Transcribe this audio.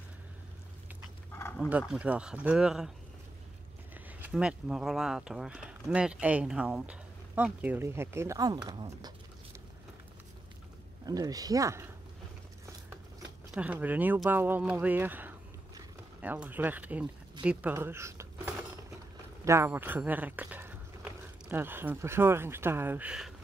Want dat moet wel gebeuren. Met mijn rollator, met één hand. Want jullie hekken in de andere hand. Dus ja, daar hebben we de nieuwbouw allemaal weer. Alles ligt in diepe rust. Daar wordt gewerkt. Dat is een verzorgingstehuis.